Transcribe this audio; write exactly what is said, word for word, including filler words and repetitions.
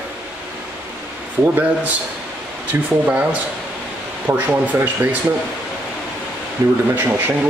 Four beds, two full baths, partial unfinished basement, newer dimensional shingles.